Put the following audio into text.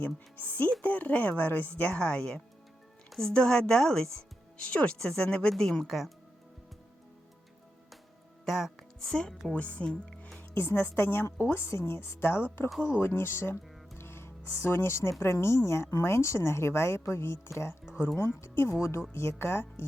Всі дерева роздягає. Здогадались, що ж це за невидимка? Так, це осінь. Із настанням осені стало прохолодніше. Сонячне проміння менше нагріває повітря, ґрунт і воду, яка